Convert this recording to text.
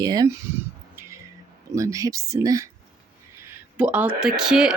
Bunların hepsini bu alttaki.